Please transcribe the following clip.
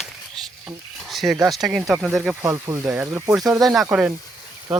সে গাছটা কিন্তু আপনাদেরকে ফল ফুল দেয়। আর যদি পরিচর্যাই না করেন তাহলে।